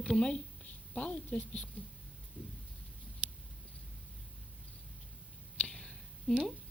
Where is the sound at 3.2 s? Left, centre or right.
Right.